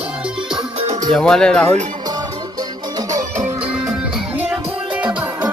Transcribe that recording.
ये हमारे राहुल।